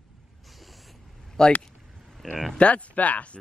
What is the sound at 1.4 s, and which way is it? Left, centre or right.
Speech, left.